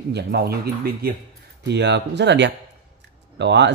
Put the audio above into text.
Nhảy màu như bên kia thì cũng rất là đẹp. Đó.